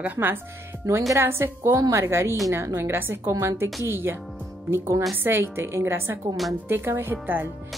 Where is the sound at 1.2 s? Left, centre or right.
Right.